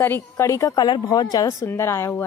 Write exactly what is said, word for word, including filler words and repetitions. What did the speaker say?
करी कड़ी का कलर बहुत ज़्यादा सुंदर आया हुआ है।